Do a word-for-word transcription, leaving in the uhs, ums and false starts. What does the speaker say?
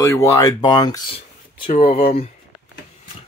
Really wide bunks, two of them.